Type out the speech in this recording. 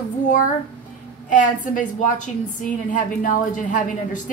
War, and somebody's watching and seeing and having knowledge and having understanding.